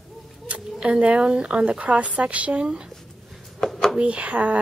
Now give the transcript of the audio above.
And then on the cross section, we have